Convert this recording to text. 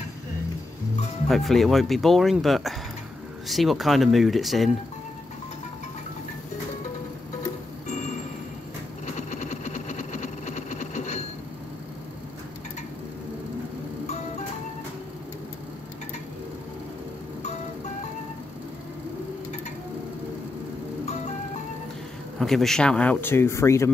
Hopefully it won't be boring, but see what kind of mood it's in. I'll give a shout out to Freedom.